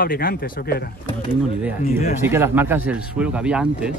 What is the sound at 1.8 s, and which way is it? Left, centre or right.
Speech, left.